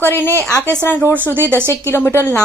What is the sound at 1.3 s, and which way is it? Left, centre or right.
Speech, right.